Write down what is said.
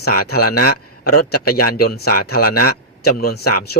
สาธารณะ รถจักรยานยนต์สาธารณะจำนวน 3 ชั่ว